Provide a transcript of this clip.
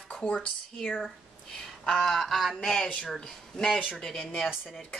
Quarts here. I measured it in this, and it